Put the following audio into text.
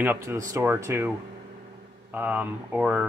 Up to the store too, or